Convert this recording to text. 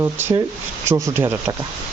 হচ্ছে 64,000 টাকা।